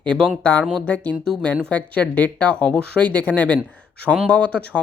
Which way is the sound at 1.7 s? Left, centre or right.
Left.